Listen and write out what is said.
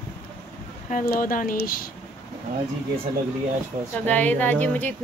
Hello Danish. हाँ जी, कैसा लग रही है आज फर्स्ट? तो गाइस आज ये मुझे।